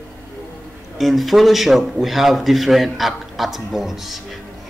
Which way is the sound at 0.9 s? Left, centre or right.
Centre.